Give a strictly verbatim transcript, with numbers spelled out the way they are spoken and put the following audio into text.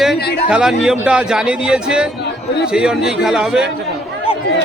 খেলার নিয়মটা জানিয়ে দিয়েছে, সেই অনুযায়ী খেলা হবে।